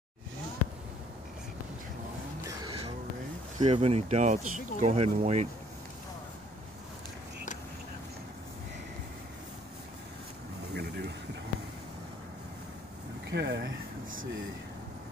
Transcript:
If you have any doubts, go ahead and wait. What I'm gonna do at home. Okay, let's see.